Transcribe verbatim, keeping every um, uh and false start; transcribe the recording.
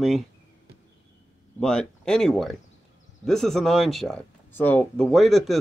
Me. But anyway, this is a nine shot. So the way that this